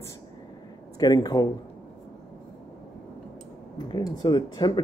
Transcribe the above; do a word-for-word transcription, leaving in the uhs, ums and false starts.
It's getting cold. Okay, so the temperature.